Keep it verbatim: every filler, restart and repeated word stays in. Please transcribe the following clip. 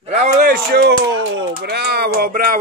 Bravo Alessio, bravo, bravo.